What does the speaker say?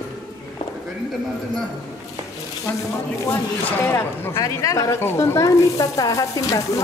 Para que tani tata jatini.